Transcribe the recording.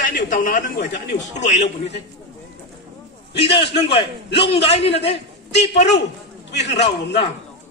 Aniu tauna nunc guay ta aniu swluailou puni the. Leaders nunc guay lung dai nina de, tii paru, tui khang raw bam na.